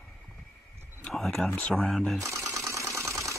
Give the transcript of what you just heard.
Oh, they got him surrounded.